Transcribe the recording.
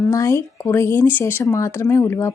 നന്നായി കുറുകിയതിന് ശേഷം മാത്രമേ ഉലുവ.